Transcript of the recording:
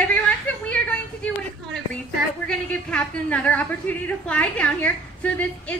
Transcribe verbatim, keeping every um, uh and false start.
Everyone, so we are going to do what is called a reset. We're going to give Captain another opportunity to fly down here. So this is